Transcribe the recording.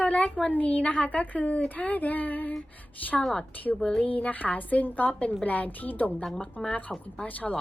ตัวแรกวันนี้นะคะก็คือท่าดา Charlotte Tilbury นะคะ ซึ่งก็เป็นแบรนด์ที่โด่งดังมาก ๆ ของคุณป้า Charlotte.